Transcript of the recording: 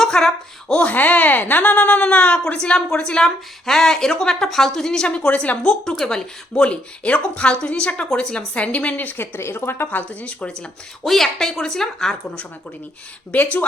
খারাপ। ও হ্যাঁ, না না না না না না, করেছিলাম করেছিলাম, হ্যাঁ এরকম একটা ফালতু জিনিস আমি করেছিলাম, বুক টুকে বলি বলি এরকম ফালতু জিনিস একটা করেছিলাম স্যান্ডিম্যান্ডির ক্ষেত্রে, এরকম একটা ফালতু জিনিস করেছিলাম, ওই একটাই করেছিলাম, আর কোনো সময় করিনি। বেচু।